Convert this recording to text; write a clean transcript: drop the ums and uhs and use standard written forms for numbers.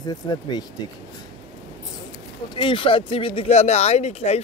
Ist jetzt nicht wichtig. Und ich schätze, ich bin die kleine eine gleich.